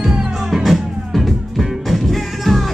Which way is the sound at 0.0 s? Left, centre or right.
Centre.